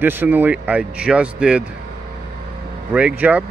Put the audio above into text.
Additionally, I just did brake job.